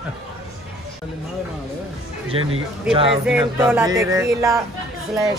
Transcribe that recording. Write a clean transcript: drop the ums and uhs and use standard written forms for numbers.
Jenny, vi presento la tequila slash.